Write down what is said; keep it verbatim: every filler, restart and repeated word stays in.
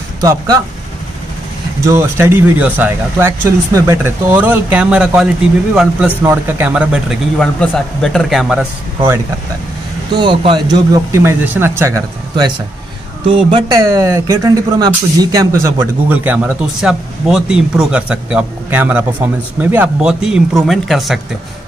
तो आपका जो स्टडी वीडियोस आएगा तो एक्चुअली उसमें बेटर है। तो overall camera quality में भी वन प्लस नॉर्ड का कैमरा बेटर है, क्योंकि one plus better camera provide करता है, तो जो भी ऑप्टिमाइजेशन अच्छा करता है, तो ऐसा है। तो बट के ट्वेंटी प्रो में आपको जी कैम का सपोर्ट है, गूगल कैमरा, तो उससे आप बहुत ही इंप्रूव कर सकते हो, आपको कैमरा परफॉर्मेंस में भी आप बहुत ही इंप्रूवमेंट कर सकते हो।